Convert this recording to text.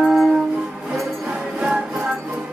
(no speech)